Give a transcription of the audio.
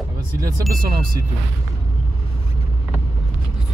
وسیله چه بسونم سی تو؟